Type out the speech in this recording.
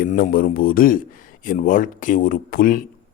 எண்ணம் வரும்போது என் வாழ்க்கை ஒரு புல்.